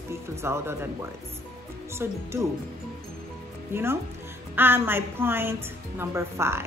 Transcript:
Speak louder than words. So do, you know? And my point number 5.